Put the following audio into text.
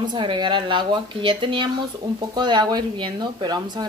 Vamos a agregar al agua, que ya teníamos un poco de agua hirviendo, pero vamos a